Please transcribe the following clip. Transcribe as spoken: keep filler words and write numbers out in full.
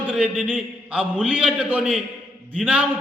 రెడ్డిని ఆ ముల్లిగడ్డతోని దినాము.